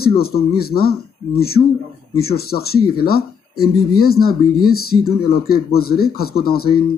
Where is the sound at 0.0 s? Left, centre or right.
Left.